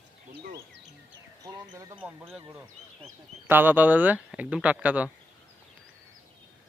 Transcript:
বন্ধু, ফলন দিলে তো মন ভরে যায় গরু। তাজা তাজা যে, একদম টাটকা তো।